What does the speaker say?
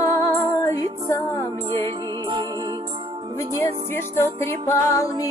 Нравится мне лик в детстве, что трепал.